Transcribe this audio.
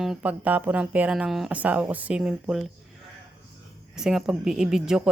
Pagtapon ng pera ng asawa ko sa swimming pool. Kasi nga pag i-video ko.